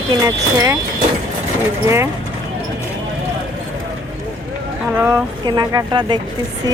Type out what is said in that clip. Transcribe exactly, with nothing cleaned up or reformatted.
কিনেছে, এই যে আরো কেনাকাটা দেখতেছি।